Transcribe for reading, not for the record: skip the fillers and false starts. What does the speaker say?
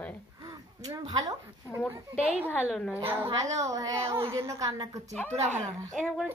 ভালো, মোটেই ভালো নয়। ভালো, হ্যাঁ, ওই জন্য কান্না করছি। তোরা ভালো না। এরকম করে।